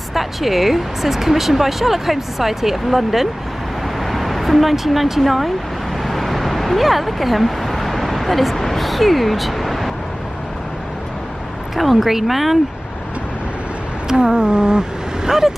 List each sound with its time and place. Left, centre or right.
0.1 s speech: centre
4.0 s vehicle: centre
5.2 s speech: centre
6.0 s a sound: centre
11.7 s speech: centre
14.0 s speech: right